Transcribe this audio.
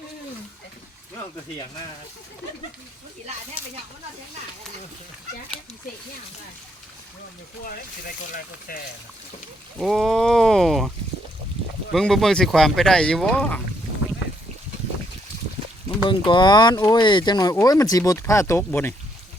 ย่องแต่เถียงนา มันสิหลายแท้ไปหยอกมันนอนเถียงนา จักสิเสกหยังไป ย่องอยู่ครัวเด้ สิได้กดไลค์กดแชร์นะ โอ้ เบิ่ง เบิ่ง เบิ่ง สิข้ามไปได้อยู่บ่ มาเบิ่งก่อน โอ้ย จักหน่อย โอ้ย มันสิบ่พาตกบ่นี่